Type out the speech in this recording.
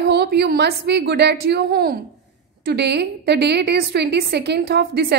Hope you must be good at your home. Today, the date is 22nd of December.